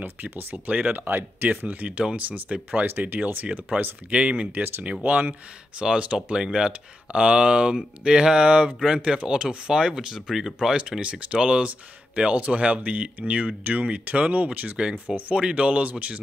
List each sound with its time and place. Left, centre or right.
0.0 s speech: right
0.7 s speech: right
0.9 s speech: right
1.6 s speech: right
4.1 s speech: right
5.0 s speech: right
5.8 s speech: right; by 10.5 s centre
10.8 s speech: right
14.8 s speech: right